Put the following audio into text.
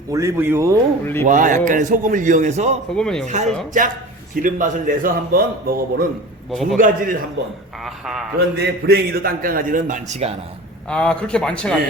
올리브유와 약간의 소금을 이용해서 소금을 이용해서. 살짝 기름 맛을 내서 한번 먹어보는 두 가지를 한번. 아하. 그런데 불행히도 땅강아지는 많지가 않아. 아, 그렇게 많지가 않네요.